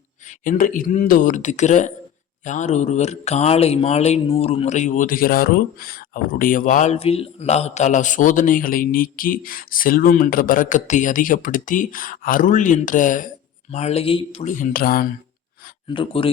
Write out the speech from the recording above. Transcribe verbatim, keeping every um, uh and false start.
என்று இந்த ஒரு திக்ரை யார் ஒருவர் காலை மாலை நூறு முறை ஓதுகிறாரோ அவருடைய வாழ்வில் அல்லாஹு தாலா சோதனைகளை நீக்கி செல்வம் என்ற பரக்கத்தை அதிகப்படுத்தி அருள் என்ற மழையை பொழிகின்றான் என்று கூறு.